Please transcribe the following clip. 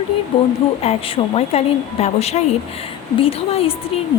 বন্ধু এক সময়কালীন ব্যবসায়ীর বিধবা স্ত্রীর।